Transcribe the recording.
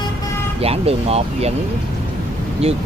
Giảng đường 1 vẫn như.